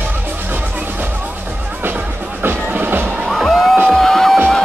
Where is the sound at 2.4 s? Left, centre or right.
Right.